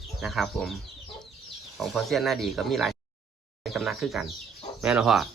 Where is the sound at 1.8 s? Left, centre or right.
Centre.